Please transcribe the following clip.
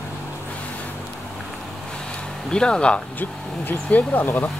ビラが 10部屋ぐらいあるのかな。